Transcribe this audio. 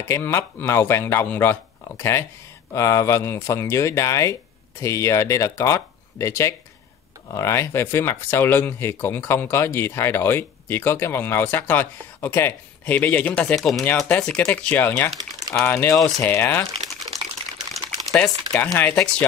Cái mấp màu vàng đồng rồi. Ok. Phần phần dưới đáy thì đây là code để check. Alright. Về phía mặt sau lưng thì cũng không có gì thay đổi, chỉ có cái phần màu sắc thôi. Ok, thì bây giờ chúng ta sẽ cùng nhau test cái texture nhé. Neo sẽ test cả hai texture.